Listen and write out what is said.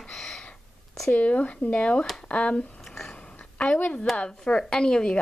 To know, I would love for any of you